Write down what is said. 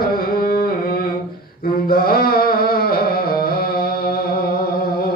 دا۔